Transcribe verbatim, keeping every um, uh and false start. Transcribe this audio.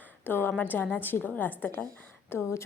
তো আমার জানা ছিল রাস্তাটা। তো।